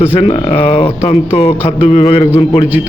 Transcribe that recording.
অত্যন্ত খাদ্য বিভাগের একজন পরিচিত।